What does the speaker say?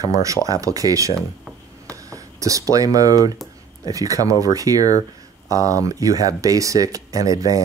Commercial application. Display mode, if you come over here, you have basic and advanced.